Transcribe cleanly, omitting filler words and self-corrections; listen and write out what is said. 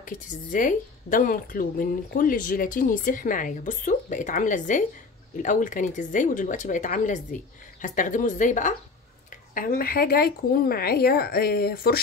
إزاي؟ ده المطلوب، ان كل الجيلاتين يسيح معايا. بصوا بقت عامله إزاي، الأول كانت إزاي ودلوقتي بقت عامله إزاي. هستخدمه إزاي بقى؟ اهم حاجة يكون معايا فرشه.